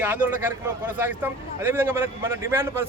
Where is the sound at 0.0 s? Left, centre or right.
Centre.